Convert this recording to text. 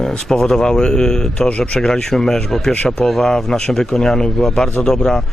Spowodowały to, że przegraliśmy mecz, bo pierwsza połowa w naszym wykonaniu była bardzo dobra.